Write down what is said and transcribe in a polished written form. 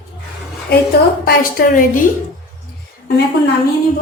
এই তো পায়েসটা রেডি, আমি এখন নামিয়ে নিব।